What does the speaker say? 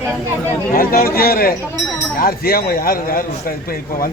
வந்தாலும் செய்வார். யார் செய்யாம யார் யார் இப்போ.